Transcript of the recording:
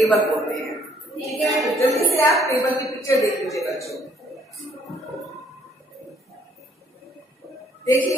Table बोलते हैं। ठीक है, तो जल्दी से आप टेबल की पिक्चर देख लीजिए बच्चों। देखिए।